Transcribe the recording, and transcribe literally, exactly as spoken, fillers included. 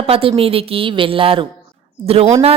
పతి మీదికి వెళ్ళారు. ద్రోణ.